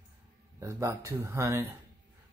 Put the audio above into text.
That's about 200.